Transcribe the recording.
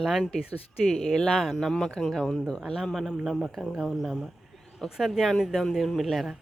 అలాంటి సృష్టి ఎలా నమ్మకంగా ఉందో అలా మనం నమ్మకంగా ఉన్నామా? ఒకసారి ధ్యానిద్దాం దేవుని బిడ్డలారా.